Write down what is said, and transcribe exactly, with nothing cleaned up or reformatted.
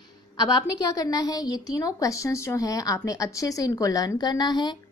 अब आपने क्या करना है, ये तीनों क्वेश्चंस जो हैं आपने अच्छे से इनको लर्न करना है।